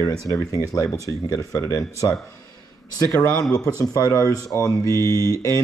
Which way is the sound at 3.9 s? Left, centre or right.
Left.